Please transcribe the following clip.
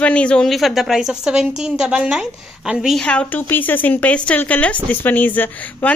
One is only for the price of 1799, and we have two pieces in pastel colors. This one is one.